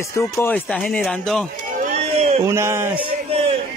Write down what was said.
Estuco está generando unas